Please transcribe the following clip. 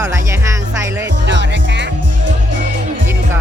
เอาละยายห้างใส่เลยพี่น้อง นะคะ กินก่อ